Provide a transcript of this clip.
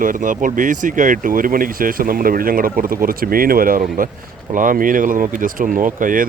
വരുന്നത്. അപ്പോൾ ബേസിക്കായിട്ട് 1 മണിക്ക് ശേഷം നമ്മുടെ വിഴിഞ്ഞം കടപ്പുറത്ത് കുറച്ച് മീൻ വരാറുണ്ട്. അപ്പോൾ ആ മീനുകൾ നമുക്ക് ജസ്റ്റ് ഒന്ന് നോക്കാം. ഏത്